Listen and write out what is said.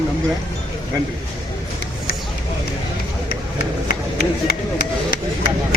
நம்புகிறேன். நன்றி.